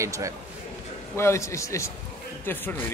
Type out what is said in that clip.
Into it? Well, it's different really.